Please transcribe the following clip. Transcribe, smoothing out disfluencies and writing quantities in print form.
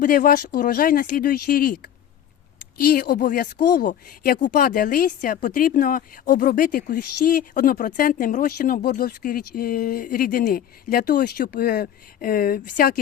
Буде ваш урожай на слідуючий рік. І обов'язково, як упаде листя, потрібно обробити кущі 1% розчином бордовської рідини, для того, щоб всякі.